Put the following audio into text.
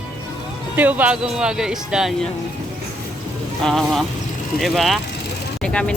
Ito yung bagong-bago isda niya. Oo. Di ba? Kami.